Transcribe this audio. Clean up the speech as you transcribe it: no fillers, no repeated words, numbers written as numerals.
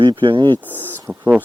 Lipie nic, po prostu.